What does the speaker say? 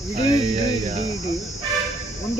ಇಡೀ ಇಡೀ ಇಡೀ ಇಡೀ ಒಂದು.